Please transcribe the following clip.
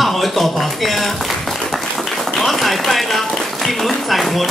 予伊大大声。明仔拜六，金门在。